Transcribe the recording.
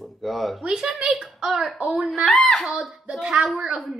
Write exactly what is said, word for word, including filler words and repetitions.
My gosh. We should make our own map called the Tower of.